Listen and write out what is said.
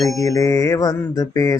அருகிலே வந்து.